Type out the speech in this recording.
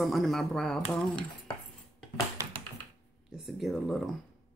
Some under my brow bone, just to get a little.